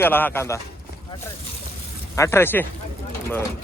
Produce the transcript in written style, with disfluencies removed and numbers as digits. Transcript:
गेला हा कांदा? 1800. बरं.